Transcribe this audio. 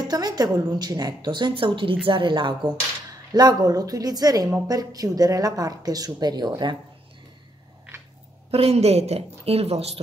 Direttamente con l'uncinetto, senza utilizzare l'ago. L'ago lo utilizzeremo per chiudere la parte superiore. Prendete il vostro